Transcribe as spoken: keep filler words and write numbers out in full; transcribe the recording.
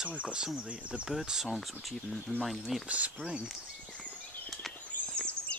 So we've got some of the, the bird songs which even remind me of spring.